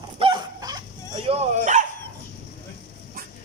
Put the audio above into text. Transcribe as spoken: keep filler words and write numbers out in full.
哎呦！